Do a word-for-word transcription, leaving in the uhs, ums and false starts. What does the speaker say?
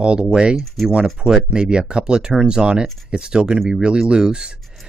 All the way. You want to put maybe a couple of turns on it. It's still going to be really loose.